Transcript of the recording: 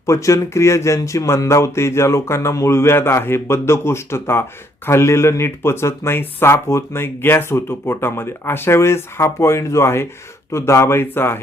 पचनक्रिया ज्यांची मंदावते, ज्या लोकांना मूळव्याध आहे, बद्धकोष्ठता, खाल्लेलं नीट पचत नाही, साफ होत नाही, गॅस होतो पोटामध्ये, अशा वेळेस हा पॉईंट जो आहे तो दाबायचा आहे.